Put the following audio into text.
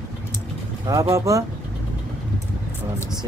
ها بابا.